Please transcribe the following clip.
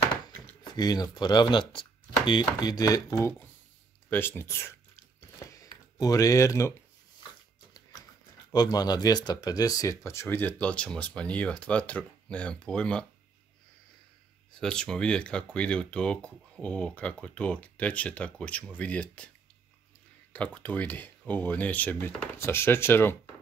Fino poravnat i ide u pečnicu. U rernu. Odmah na 250, pa ću vidjeti da li ćemo smanjivati vatru, nemam pojma. Sad ćemo vidjeti kako ide u toku, ovo kako to teče, tako ćemo vidjeti kako to ide. Ovo neće biti sa šećerom.